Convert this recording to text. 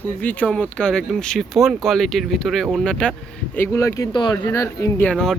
খুবই চমৎকার, একদম শিফন কোয়ালিটির ভিতরে ওড়নাটা। এগুলো কিন্তু অরিজিনাল ইন্ডিয়ান।